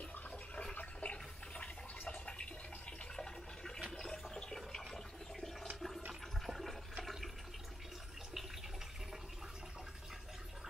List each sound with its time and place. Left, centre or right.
0.7 s toilet flush: left
3.2 s a sound: centre
4.0 s toilet flush: centre